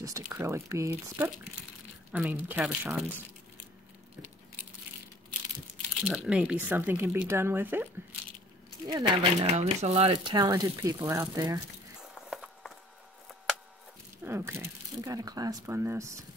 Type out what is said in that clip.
Just acrylic beads, but I mean cabochons. But maybe something can be done with it. You never know. There's a lot of talented people out there. Okay, we got a clasp on this.